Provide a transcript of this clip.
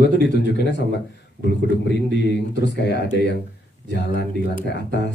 Gue tuh ditunjukinnya sama bulu kuduk merinding, terus kayak ada yang jalan di lantai atas.